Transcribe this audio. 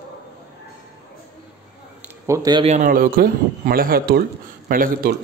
இப்போது தேவையான அளவுக்கு மிளகாத்தூள், மிளகுத்தூள்.